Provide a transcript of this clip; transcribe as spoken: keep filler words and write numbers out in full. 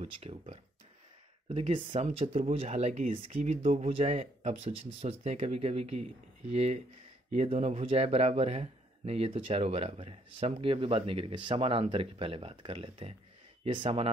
के ऊपर। तो देखिए सम चतुर्भुज, हालांकि इसकी भी दो भुजाएं, अब सोच सोचते हैं कभी कभी कि ये ये दोनों भुजाएं बराबर है, नहीं ये तो चारों बराबर है। सम की अभी बात नहीं करेंगे, समानांतर की पहले बात कर लेते हैं। ये समानांतर।